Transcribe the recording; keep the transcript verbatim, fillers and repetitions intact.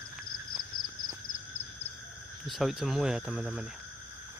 Ini sawit semua ya teman-teman ya.